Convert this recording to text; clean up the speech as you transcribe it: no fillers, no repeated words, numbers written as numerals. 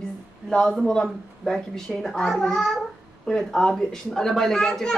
Biz lazım olan belki bir şeyini abinin. Evet abi şimdi arabayla gelecek.